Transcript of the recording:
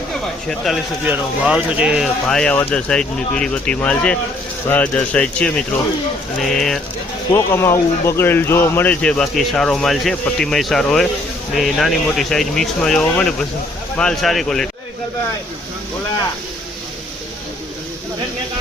46 રૂપિયાનો ભાવ છે. જે ભાયાવદર સાઈડની પીળી પત્તી માલ છે, ભાયાવદર સાઈડ છે મિત્રો. અને કોક આમાં આવું બગડેલ જોવા મળે છે, બાકી સારો માલ છે, પત્તીમાંય સારો હોય ને નાની મોટી સાઈઝ મિક્સમાં જોવા મળે, પછી માલ સારી ક્વોલિટી.